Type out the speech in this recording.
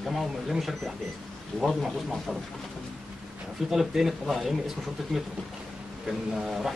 الجامعة ولم يشارك في الأحداث وبرضه محبوس مع الطلبة. في طالب تاني اتقبض عليه من اسم شرطه مترو، كان راح.